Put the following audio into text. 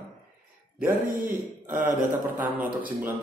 Dari data pertama atau kesimpulan.